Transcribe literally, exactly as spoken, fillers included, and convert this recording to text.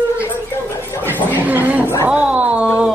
Oh.